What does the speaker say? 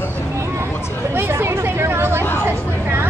Wait, so you're saying you're not allowed to touch the ground?